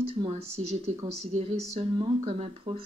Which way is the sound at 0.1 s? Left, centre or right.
Centre.